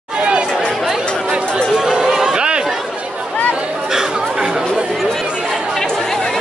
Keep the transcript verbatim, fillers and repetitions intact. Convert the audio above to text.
Greg.